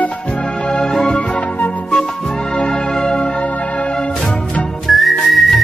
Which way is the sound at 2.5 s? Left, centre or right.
Centre.